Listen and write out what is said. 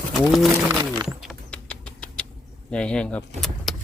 โอ้ ใหญ่แห้งครับ